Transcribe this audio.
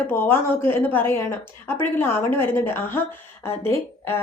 പോവാൻ നോക്ക് എന്ന് പറയുകയാണ്. അപ്പോഴേക്കും ലാവണ്യ വരുന്നുണ്ട്. ആഹാ, അതെ.